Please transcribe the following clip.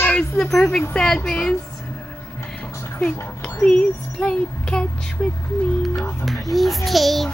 There's the perfect sad face. Please play catch with me. Please cave.